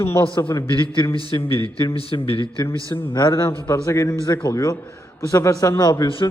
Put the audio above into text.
Masrafını biriktirmişsin, biriktirmişsin, biriktirmişsin. Nereden tutarsak elimizde kalıyor. Bu sefer sen ne yapıyorsun?